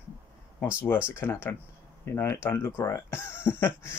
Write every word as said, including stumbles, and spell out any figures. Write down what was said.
What's the worst that can happen? You know, it don't look right.